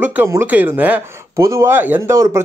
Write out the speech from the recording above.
முழுக்க முழுக்க இருந்தேன். பொதுவாக எந்த ஒரு